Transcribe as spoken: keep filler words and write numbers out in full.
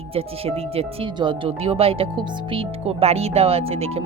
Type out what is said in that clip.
যাচ্ছি সেদিক যাচ্ছি, যদিও বা এটা খুব স্পিড বাড়িয়ে দেওয়া আছে দেখে।